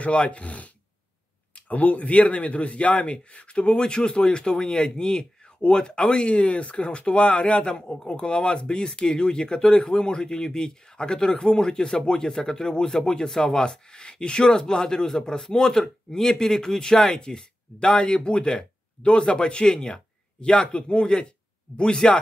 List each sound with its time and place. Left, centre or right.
0.2 s speech: left
1.7 s speech: left
8.0 s speech: left